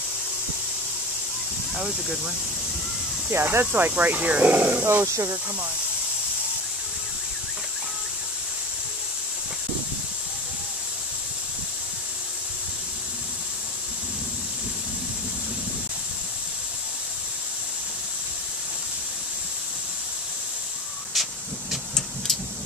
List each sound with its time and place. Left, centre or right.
1.8 s speech: centre
3.3 s speech: right
3.9 s speech: right
5.0 s speech: right